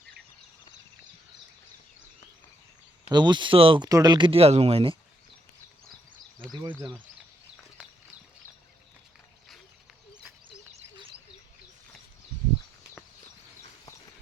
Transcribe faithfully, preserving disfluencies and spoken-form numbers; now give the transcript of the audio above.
आता ऊस अं, तोडायला किती अजून महिने? दिवाळीत जाणार.